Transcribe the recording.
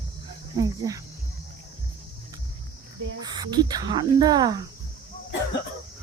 এই যে কি ঠান্ডা।